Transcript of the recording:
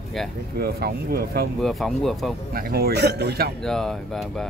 Yeah. Vừa phóng vừa phông. Vừa phóng vừa phông. Lại hồi đối trọng. Rồi, vâng vâng.